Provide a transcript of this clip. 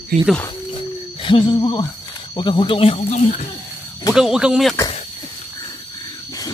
Ito. Huwag kang umiyak, huwag kang umiyak. Huwag kang umiyak.